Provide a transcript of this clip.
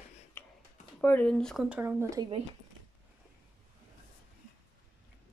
Before I do, I'm just going to turn on the TV.